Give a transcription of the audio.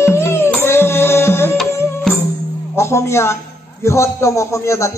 অসমীয়া বৃহত্তম অসমীয়া জাতি।